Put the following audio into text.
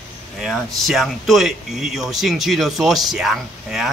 哎呀，想对鱼有兴趣的说想，哎呀。